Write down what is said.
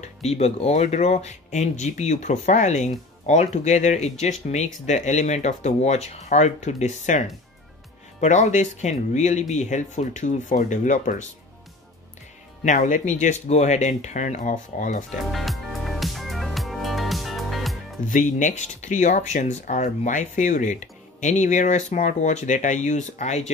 debug overdraw, and GPU profiling, all together it just makes the element of the watch hard to discern. But all this can really be a helpful tool for developers. Now let me just go ahead and turn off all of them. The next three options are my favorite. Any Wear OS smartwatch that I use, I